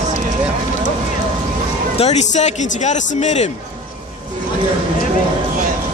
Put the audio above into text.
30 seconds, you gotta submit him.